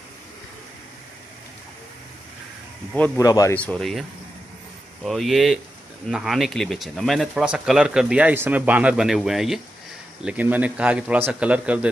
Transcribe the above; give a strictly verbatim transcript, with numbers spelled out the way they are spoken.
बहुत बुरा बारिश हो रही है। और ये नहाने के लिए बेचैन है। मैंने थोड़ा सा कलर कर दिया, इस समय बानर बने हुए हैं ये, लेकिन मैंने कहा कि थोड़ा सा कलर कर दे।